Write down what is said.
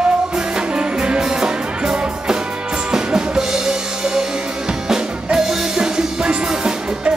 Just another story. Every day she's faced with.